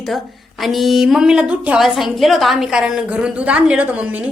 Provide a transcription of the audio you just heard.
इथं. आणि मम्मीला दूध ठेवायला सांगितलेलं होतं आम्ही, कारण घरून दूध आणलेलं होतं मम्मीनी.